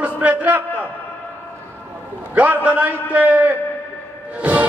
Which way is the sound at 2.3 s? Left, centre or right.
Right.